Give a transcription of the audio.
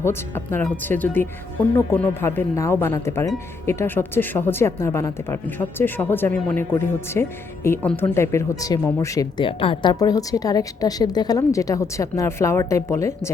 সহজ। আপনারা হচ্ছে যদি অন্য কোনোভাবে নাও বানাতে পারেন, এটা সবচেয়ে সহজে আপনারা বানাতে পারবেন। সবচেয়ে সহজ আমি মনে করি হচ্ছে এই অন্থন টাইপের হচ্ছে মোমোর শেপ দেওয়া। আর তারপরে হচ্ছে এটা আরেকটা শেপ দেখালাম, যেটা হচ্ছে আপনার ফ্লাওয়ার টাইপ বলে, যে।